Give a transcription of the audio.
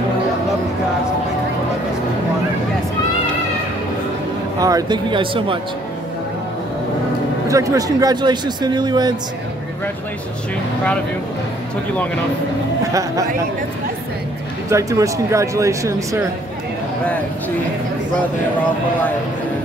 I love you guys and thank you for letting us be part of it. Yes. All right, thank you guys so much. Would you like to wish congratulations to the newlyweds? Congratulations, Chief. Proud of you. Took you long enough. Right? That's what I said. Would you like to wish congratulations, sir? Back, Chief, brother-in-law for life.